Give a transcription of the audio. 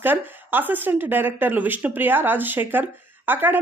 Assistant డైరెక్టర్లు Vishnupriya, Rajasekhar, academy.